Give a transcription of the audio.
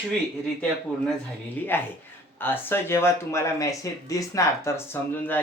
यशस्वीरित्या पूर्ण झालेली आहे. असं जेव्हा तुम्हाला मेसेज दिसणार तर समजून जा.